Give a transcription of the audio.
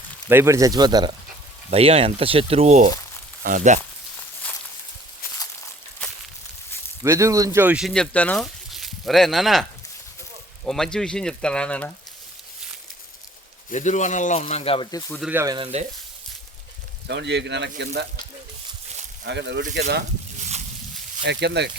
భయపడి చచ్చిపోతారు. భయం ఎంత శత్రువో. దా వెదురు గురించి ఒక విషయం చెప్తాను. ఒరే నానా, ఓ మంచి విషయం చెప్తాను నాన్న. వెదురు వనంలో ఉన్నాం కాబట్టి కుదురుగా వినండి. సౌండ్ చేయకు నాన్న. కింద అక్కడ రోడ్డు కింద. కింద.